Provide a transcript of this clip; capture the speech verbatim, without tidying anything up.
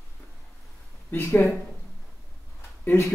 Vi skal elske.